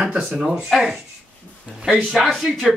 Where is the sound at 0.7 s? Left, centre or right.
Centre.